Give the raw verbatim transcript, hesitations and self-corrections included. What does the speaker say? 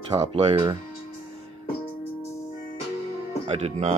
Top layer. I did not.